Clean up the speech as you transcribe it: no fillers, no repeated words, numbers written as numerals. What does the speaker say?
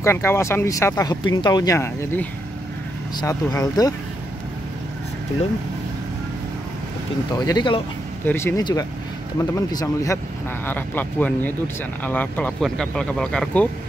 Bukan kawasan wisata Heping Tau-nya. Jadi satu halte sebelum Heping Tau. Jadi kalau dari sini juga teman-teman bisa melihat, nah, arah pelabuhannya itu di sana, arah pelabuhan kapal-kapal kargo.